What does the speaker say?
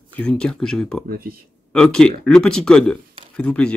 J'ai vu une carte que j'avais pas. Magnifique. Ok, le petit code. Faites-vous plaisir.